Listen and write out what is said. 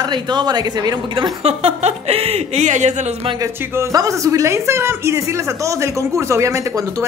Y todo para que se viera un poquito mejor. Y allá están los mangas, chicos. Vamos a subirla a Instagram y decirles a todos del concurso. Obviamente cuando tú